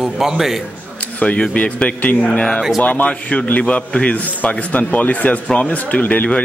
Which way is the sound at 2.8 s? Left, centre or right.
Left.